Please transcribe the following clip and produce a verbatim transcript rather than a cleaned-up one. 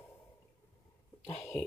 I hate